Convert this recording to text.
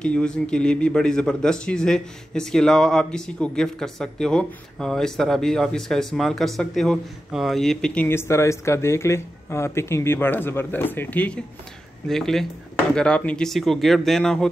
की यूजिंग के लिए भी बड़ी ज़बरदस्त चीज़ है। इसके अलावा आप किसी को गिफ्ट कर सकते हो, इस तरह भी आप इसका इस्तेमाल कर सकते हो। ये पिकिंग इस तरह इसका देख ले, पिकिंग भी बड़ा ज़बरदस्त है, ठीक है, देख ले। अगर आपने किसी को गिफ्ट देना हो।